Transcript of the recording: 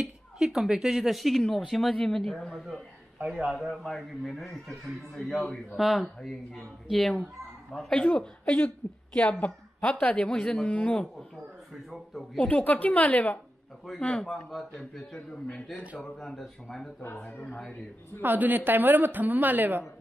ꯍꯤꯠ ꯀꯝꯄꯦꯛꯇꯔꯁꯤꯗ ꯁꯤꯒꯤ ꯅꯣꯞꯁꯤꯃꯗꯤ꯫ ꯃꯗꯨ ꯑꯩ ꯑꯥꯗ ꯃꯥꯒꯤ ꯃꯦꯅꯨꯑꯦꯜ ꯏꯟꯁꯇ꯭ꯔꯛꯁꯟꯗꯨꯗ ꯌꯥꯎꯔꯤꯕ꯫ ꯍꯌꯦꯡ ꯌꯦꯡꯒꯦ꯫ ꯌꯦꯡꯉꯨ꯫ ꯑꯩꯁꯨ ꯀꯌꯥ ꯚꯥꯞ ꯇꯥꯗꯦ ꯃꯣꯏꯁꯤꯗ auto switch of ꯇꯧꯈꯤꯅꯤ꯫ ꯑꯣꯇꯣ ꯀꯠꯀꯤ ꯃꯥꯜꯂꯦꯕ꯫ ꯑꯩꯈꯣꯏꯒꯤ ꯑꯄꯥꯝꯕ ꯇꯦꯝꯄꯔꯦꯆꯔꯗꯨ ꯃꯦꯟꯇꯦꯟ ꯇꯧꯔꯀꯥꯟꯗ ꯁꯨꯃꯥꯏꯅ ꯇꯧ ꯍꯥꯏꯕ ꯑꯃ ꯍꯥꯏꯔꯤꯕ꯫ ꯑꯗꯨꯅꯦ, ꯇꯥꯏꯃꯔ ꯑꯃ ꯊꯝꯕ ꯃꯥꯜꯂꯦꯕ꯫